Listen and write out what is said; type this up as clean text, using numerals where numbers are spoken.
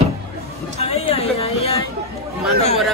Ay, ay, ay, ay.